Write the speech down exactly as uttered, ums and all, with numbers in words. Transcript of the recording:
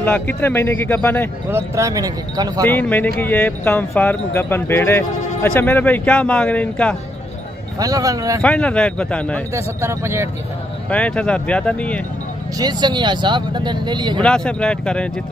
कितने महीने की गब्बन है? तीन महीने की। तीन महीने की ये कंफर्म गब्बन भेड़ है। अच्छा मेरे भाई, क्या मांग रहे हैं इनका? Final final final rate बताना है। सत्तर पंजेठ की। पैंठ हजार ज्यादा नहीं है? चीज चंगी है साहब, ले लिए। मुनासिब रेट करें जितना।